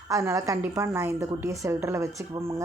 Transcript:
அதனால் கண்டிப்பாக நான் இந்த குட்டியை ஷெல்டரில் வச்சுக்குவோமுங்க.